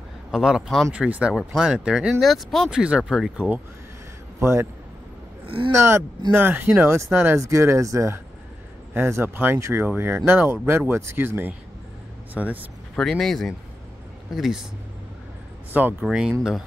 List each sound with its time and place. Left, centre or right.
0.3 s speech: centre
2.7 s speech: centre
4.4 s speech: right
5.7 s speech: right
8.9 s speech: right
12.9 s speech: centre
16.0 s speech: centre